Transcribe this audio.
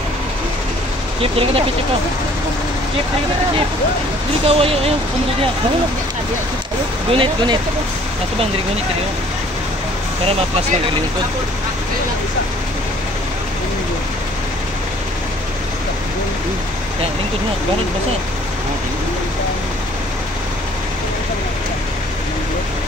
Chip, diri ka dapat, Chip, oh. Chip, diri ka dapat, Chip. Diri ka, ayo, ayo, pundo diya. Gunit, gunit. Ato bang diri gunit diri oh. Para maplas na lingkod. Ya, lingkod ha, barog basa.